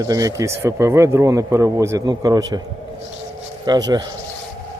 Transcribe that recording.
Там якісь ФПВ дрони перевозять. Ну, коротше, каже.